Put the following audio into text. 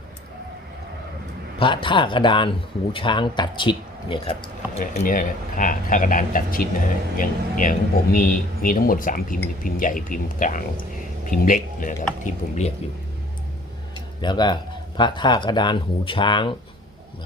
พระท่ากระดานหูช้างตัดชิดเนี่ยครับอันนี้ท่ากระดานตัดชิดนะฮะอย่างของผมมีทั้งหมด3พิมพ์พิมพ์ใหญ่พิมพ์กลางพิมพ์เล็กนะครับที่ผมเรียกอยู่ แล้วก็พระท่ากระดานหูช้าง